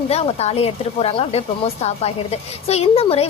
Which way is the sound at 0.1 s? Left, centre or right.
Left.